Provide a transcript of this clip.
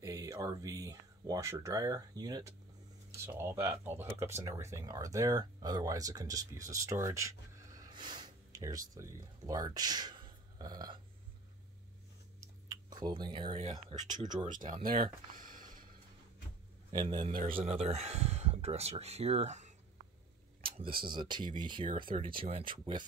A RV washer dryer unit. So all the hookups and everything are there. Otherwise, it can just be used as storage. Here's the large clothing area. There's two drawers down there. And then there's another dresser here. This is a TV here, 32-inch with